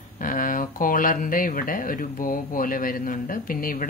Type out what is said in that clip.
കോളറിന്റെ ഇവിടെ ഒരു ബോ പോലെ വരുന്നുണ്ട്. പിന്നെ ഇവിടെ